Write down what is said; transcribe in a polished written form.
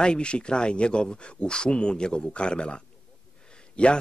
Najviši kraj njegov, u šumu njegovu Karmela. Ja.